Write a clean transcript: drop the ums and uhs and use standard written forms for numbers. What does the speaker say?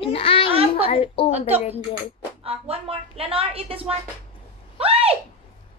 And I'm older than you. One more. Lenore, eat this one. Hi!